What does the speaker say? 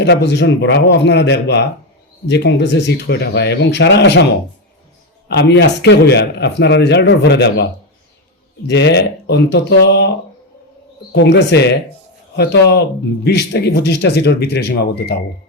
এটা পজিশন বরাকও আপনারা দেখবা যে কংগ্রেসের সিট কয়টা পায়, এবং সারা আসামও আমি আজকে কই আর আপনারা রেজাল্টের পরে দেখবা যে অন্তত কংগ্রেসে হয়তো 20 থেকে 25টা সিটের ভিতরে সীমাবদ্ধ থাকবো।